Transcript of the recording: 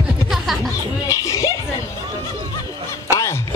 Aya.